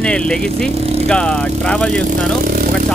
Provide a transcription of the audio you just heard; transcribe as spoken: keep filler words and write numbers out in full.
లెగిసి ఇక ట్రావెల్ చేస్తున్నాను. ఒక.